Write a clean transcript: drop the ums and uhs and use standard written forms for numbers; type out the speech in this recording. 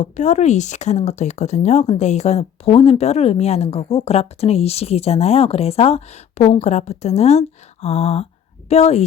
뼈를 이식하는 것도 있거든요. 근데 이건 bone은 뼈를 의미하는 거고 graft는 이식이잖아요. 그래서 bone graft는 뼈.